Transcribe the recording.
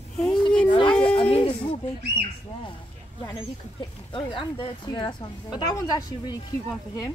Hey, I mean, there's more baby ones there. Yeah, I know he could pick. Oh, and there too. Yeah, that's what I'm saying. But that one's actually a really cute one for him.